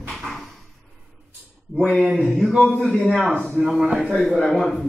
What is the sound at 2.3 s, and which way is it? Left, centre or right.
Speech, centre.